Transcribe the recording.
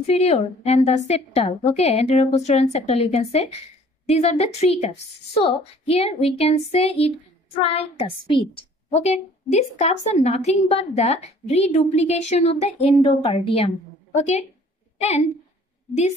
Inferior and the septal, okay, anterior, posterior and septal, you can say. These are the three cusps. So here we can say it tricuspid. Okay, these cusps are nothing but the reduplication of the endocardium. Okay, and this